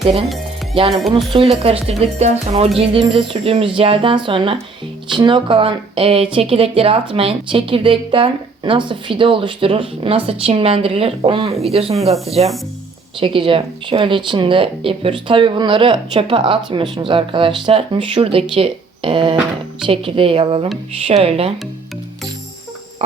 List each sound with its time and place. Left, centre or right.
0.3 s music: centre
1.1 s speech: right
23.0 s a sound: right